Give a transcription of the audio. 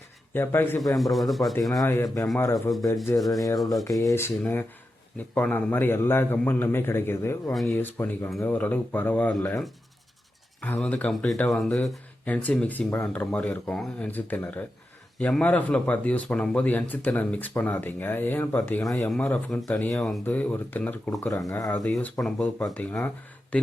Epoxy primer வந்து பார்த்தீங்கன்னா MRF, Berger, நேரோலக்கு, ஏஷியனு, நிப்பான் அந்த மாதிரி எல்லா கம்பெனிலுமே கிடைக்கிது. வாங்கி யூஸ் பண்ணிக்கோங்க. ஓரளவுக்கு பரவாயில்ல. அது வந்து கம்ப்ளீட்டாக வந்து என்சி மிக்சிங் பண்ணுற மாதிரி இருக்கும். என்சி தின்னரு எம்ஆர்எஃப்பில் பார்த்து யூஸ் பண்ணும்போது NC thinner mix பண்ணாதீங்க. ஏன்னு பார்த்தீங்கன்னா எம்ஆர்எஃப்க்குன்னு தனியாக வந்து ஒரு தின்னர் கொடுக்குறாங்க. அதை யூஸ் பண்ணும்போது பார்த்தீங்கன்னா.